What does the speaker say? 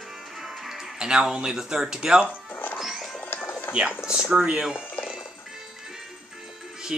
And now only the third to go. Yeah, screw you.